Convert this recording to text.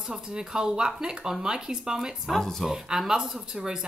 Tov to Nicole Wapnick on Mikey's Bar Mitzvah. Mazel tov. And Mazel Tov to Rosanna.